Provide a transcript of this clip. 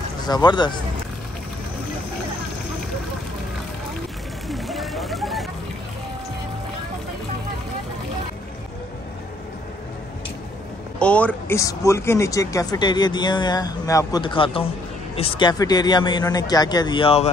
ज़बरदस्त। और इस पुल के नीचे कैफेटेरिया दिए हुए हैं, मैं आपको दिखाता हूँ इस कैफेटेरिया में इन्होंने क्या क्या दिया हुआ है।